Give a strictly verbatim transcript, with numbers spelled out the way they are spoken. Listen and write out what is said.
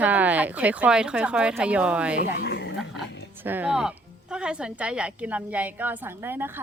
ช่ ค่อยๆค่อยๆทยอย ใหญ่อยู่นะคะ ใช่ ก็ถ้าใครสนใจอยากกินลำไยก็สั่งได้นะคะ